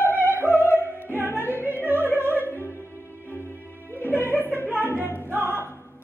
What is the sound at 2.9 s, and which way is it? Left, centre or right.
Music, right.